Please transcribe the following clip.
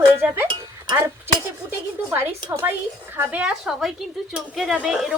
হয়ে যাবে। আর চেটে পুটে কিন্তু বাড়ির সবাই খাবে আর সবাই কিন্তু চমকে যাবে।